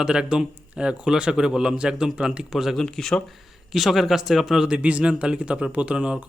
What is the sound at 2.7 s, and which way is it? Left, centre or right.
Speech, centre.